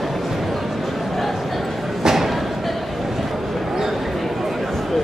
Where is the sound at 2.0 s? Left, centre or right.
Centre.